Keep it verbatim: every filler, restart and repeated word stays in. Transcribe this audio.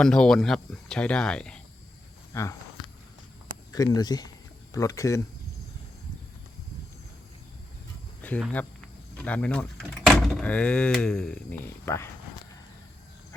Control ครับใช้ได้ อ้าว ขึ้นดูสิปลดคืน คืนครับ ดันไปโน่น เออ นี่ไป